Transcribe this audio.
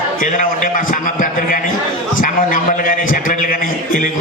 ఏదైనా ఉంటే మా సంఘం పెద్దలు కానీ, సంఘం నెంబర్లు కానీ, సెక్రటరీలు కానీ వీళ్ళకి.